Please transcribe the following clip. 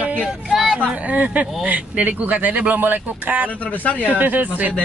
Dari kukat aja belum boleh kukat. Paling terbesar ya.